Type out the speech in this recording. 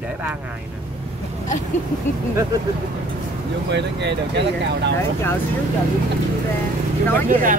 Để 3 ngày nè. Yumi nó nghe được cái nó cào đầu. Để chờ xíu, chờ Yumi ra. Nói gì?